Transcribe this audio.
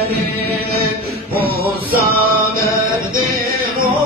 Musa verdi.